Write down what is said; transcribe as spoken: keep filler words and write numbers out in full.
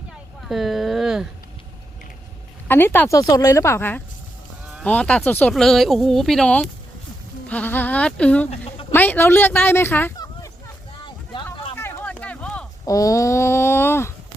เออ อันนี้ตัดสดๆเลยหรือเปล่าคะ อ๋อ ตัดสดๆเลย โอ้โห พี่น้อง พาดเออไม่ เราเลือกได้ไหมคะ โอ้